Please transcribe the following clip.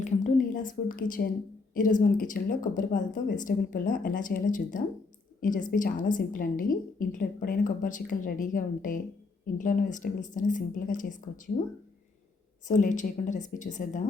Welcome to Neela's food kitchen. ఈరోజు మన కిచెన్లో కొబ్బరి పాలతో వెజిటేబుల్ పులావ్ ఎలా చేయాలో చూద్దాం. ఈ రెసిపీ చాలా సింపుల్ అండి. ఇంట్లో ఎప్పుడైనా కొబ్బరి చిక్కలు రెడీగా ఉంటే ఇంట్లో ఉన్న వెజిటేబుల్స్తోనే సింపుల్గా చేసుకోవచ్చు. సో లేట్ చేయకుండా రెసిపీ చూసేద్దాం.